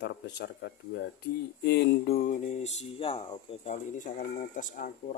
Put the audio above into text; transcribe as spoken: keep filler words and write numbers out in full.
Terbesar kedua di Indonesia. Oke, kali ini saya akan mengetes akurasi.